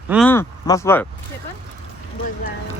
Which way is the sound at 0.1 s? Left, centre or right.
Centre.